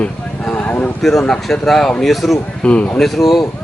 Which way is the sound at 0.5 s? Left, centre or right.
Left.